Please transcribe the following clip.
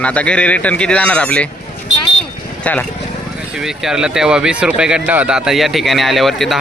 आता घरी रिटर्न किती जाणार आपले? चला, मगाशी विचारलं तेव्हा 20 रुपये गड्डा होता, आता या ठिकाणी आल्यावरती 10.